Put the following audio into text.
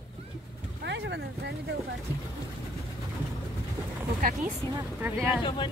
Vai, Giovana, vai me derrubar aqui. Vou ficar aqui em cima pra ver a...